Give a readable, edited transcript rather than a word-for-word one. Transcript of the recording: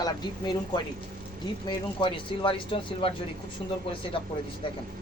Colour deep maroon খয়েরি, deep maroon খয়েরি, silver stone, silver জরি, খুব সুন্দর করে সেট আপ করে দিচ্ছি দেখেন।